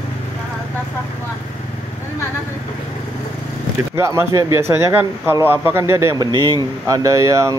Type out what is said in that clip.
Basah semua. Dari mana tadi? Enggak, maksudnya biasanya kan kalau apa kan dia ada yang bening, ada yang